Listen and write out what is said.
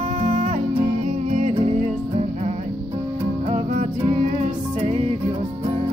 Shining, it is the night of our dear Savior's birth.